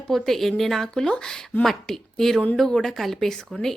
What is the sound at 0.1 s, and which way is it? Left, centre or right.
A woman's voice, centre.